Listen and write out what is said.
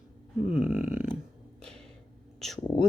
좋은.